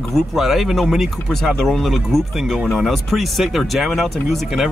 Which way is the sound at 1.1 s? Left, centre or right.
Centre.